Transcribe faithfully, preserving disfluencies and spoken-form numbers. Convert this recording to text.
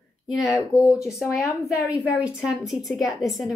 You know, gorgeous. So I am very, very tempted to get this in a